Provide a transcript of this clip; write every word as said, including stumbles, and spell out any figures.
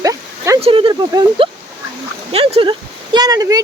ಯಾಂಚೂರು ಎದುರು ಪೋಪೆ ಉಂಟು ಯಾಂಚೂರು ಯಾನಂಡ.